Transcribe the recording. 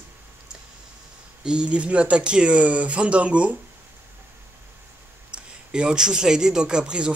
Et il est venu attaquer Fandango. Et Hot Shoes l'a aidé, donc après ils ont